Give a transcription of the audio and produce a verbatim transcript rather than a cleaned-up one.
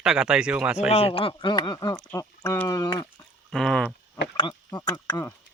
একটা গাতাইছে, ও মাছ পাইছে। হুম।